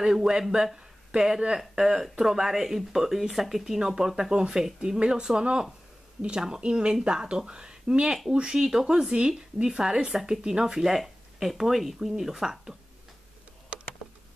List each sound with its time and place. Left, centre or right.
0.0 s speech: centre